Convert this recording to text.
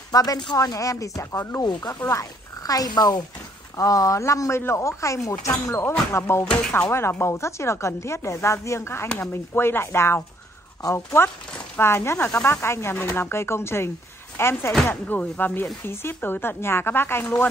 Và bên kho nhà em thì sẽ có đủ các loại khay bầu 50 lỗ, khay 100 lỗ hoặc là bầu V6 hay là bầu rất chi là cần thiết để ra riêng các anh nhà mình quay lại đào, quất. Và nhất là các bác anh nhà mình làm cây công trình, em sẽ nhận gửi và miễn phí ship tới tận nhà các bác anh luôn.